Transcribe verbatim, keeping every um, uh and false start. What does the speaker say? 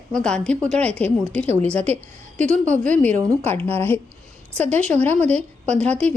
व गांधी पुतळा येथे मूर्ती ठेवली जाते. तिथून भव्य मिरवणूक काढणार आहे. सध्या शहरामध्ये पंधरा ते.